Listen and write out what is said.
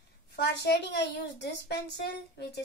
For shading I use this pencil, which is